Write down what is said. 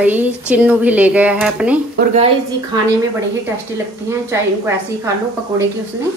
भाई चिन्नू भी ले गया है अपने। और गाइस ये खाने में बड़े ही टेस्टी लगती हैं, चाहे इनको ऐसे ही खा लो पकौड़े की उसने।